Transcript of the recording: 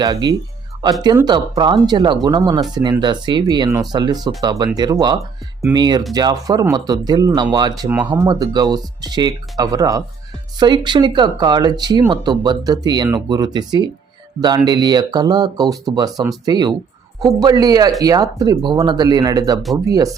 ಗಾಗಿ ಅತ್ಯಂತ ಪ್ರಾಂಜಲ ಗುಣಮನಸ್ಸಿನಿಂದ ಸೇವೆಯನ್ನು ಸಲ್ಲಿಸುತ್ತಾ ಬಂದಿರುವ ಮೀರ್ ಜಾಫರ್ ಮತ್ತು ದಿಲ್ ನವಾಜ್ ಮೊಹಮ್ಮದ್ ಗೌಸ್ ಶೇಖ್ ಅವರ ಶೈಕ್ಷಣಿಕ ಕಾಳಜಿ ಮತ್ತು ಬದ್ಧತೆಯನ್ನು ಗುರುತಿಸಿ ದಾಂಡೇಲಿಯ ಕಲಾ ಕೌಸ್ತುಭ ಸಂಸ್ಥೆಯು ಹುಬ್ಬಳ್ಳಿಯ ಯಾತ್ರಿ ಭವನದಲ್ಲಿ ನಡೆದ ಭವ್ಯ.